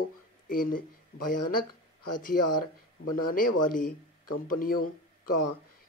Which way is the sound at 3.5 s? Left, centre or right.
Left.